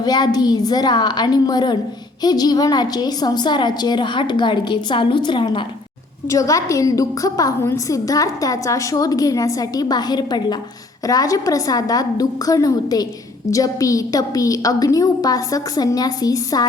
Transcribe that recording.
व्याधी, जरा आणि मरण हे जीवनाचे, संसाराचे रहाटगाडगे चालूच राहणार. जगातील दुःख पाहून सिद्धार्थ त्याचा शोध घेण्यासाठी बाहेर पडला. राजप्रासादात दुःख नव्हते. जपी, तपी, अग्निउपासक संन्यासी सारे.